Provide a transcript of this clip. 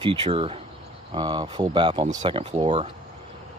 Future full bath on the second floor.